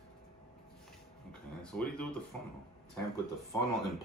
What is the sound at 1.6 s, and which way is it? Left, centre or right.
Speech, centre.